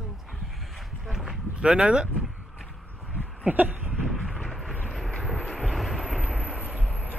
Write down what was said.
Did I know that?